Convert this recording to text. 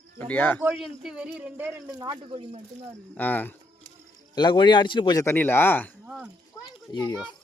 அப்படியா? கோழி வந்து வெறும் ரெண்டே ரெண்டு நாட்டுக்கோழி மட்டும்தான் இருக்கு. ஆ, எல்லா கோழியும் அடிச்சுட்டு போச்சா தண்ணியில்? ஐயோ.